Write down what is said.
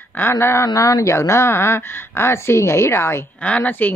Nó giờ nó suy nghĩ rồi, nó suy.